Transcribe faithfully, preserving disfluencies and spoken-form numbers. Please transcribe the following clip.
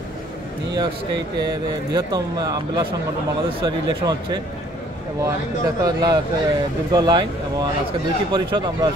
New York স্টেটের বৃহত্তম umbrella সংগঠন বাংলাদেশ সোসাইটি ইলেকশন হচ্ছে এবং দেখতে দীর্ঘ লাইন এবং আজকে দুইটি পরিষদ আমরা।